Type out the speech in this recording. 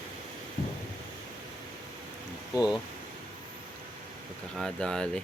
Yan po. Pagkakadali.